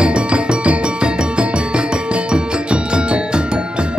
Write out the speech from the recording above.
(no speech)